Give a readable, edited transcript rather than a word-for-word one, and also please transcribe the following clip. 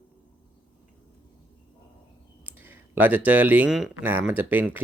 เราจะเจอลิงก์นะมันจะเป็น